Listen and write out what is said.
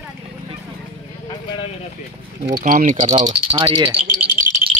वो काम नहीं कर रहा होगा। हाँ ये है।